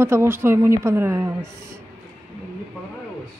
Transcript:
Того, что ему не понравилось. Ну, не понравилось.